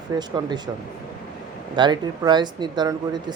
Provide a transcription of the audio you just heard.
Fresh condition. গাড়িটির price নির্ধারণ করে।